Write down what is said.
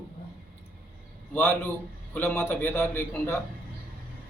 వాళ్ళు కుల మత భేదాలు లేకుండా.